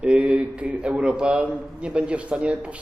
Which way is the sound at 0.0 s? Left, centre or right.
Right.